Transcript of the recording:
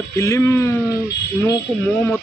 Film ମୁଁ ମୋ।